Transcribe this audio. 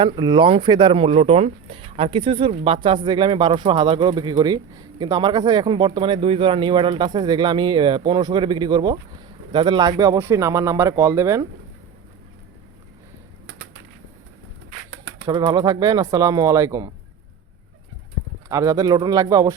Long feather lotion. আর কিছু কিছু বাচ্চা আছে যেগুলো আমি 1200 1000 করেও বিক্রি করি, কিন্তু আমার কাছে এখন বর্তমানে 2 জোড়া নিউ অ্যাডাল্ট আছে যেগুলো আমি 1500 করে বিক্রি করব। যাদের লাগবে অবশ্যই আমার নাম্বারে কল দেবেন। সবাই ভালো থাকবেন, আসসালামু আলাইকুম। আর যাদের লোটন লাগবে অবশ্যই।